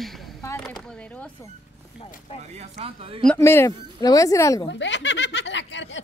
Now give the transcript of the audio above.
Padre poderoso. María Santa, digo. No, mire, le voy a decir algo. La cara.